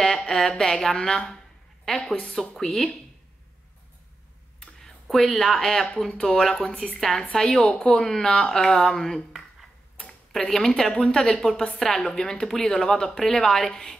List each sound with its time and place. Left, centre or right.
0.0 s a woman's voice: centre
2.2 s speech: centre
5.0 s speech: centre
6.5 s speech: left
7.0 s speech: centre
10.3 s speech: centre
12.2 s speech: centre